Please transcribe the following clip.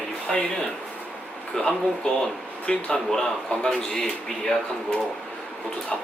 이 파일은 그 항공권 프린트한 거랑 관광지 미리 예약한 거 그것도 다.